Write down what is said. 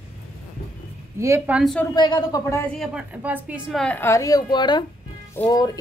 ये 500 रुपए का तो कपड़ा है जी, अपने पास पीस में आ रही है उपाड़ा। और।